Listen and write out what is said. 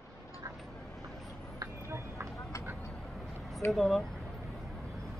Sê dana.